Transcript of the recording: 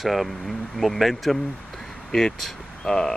Momentum. It.